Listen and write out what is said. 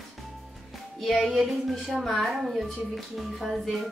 E aí eles me chamaram e eu tive que fazer.